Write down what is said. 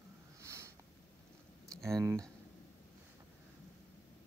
And.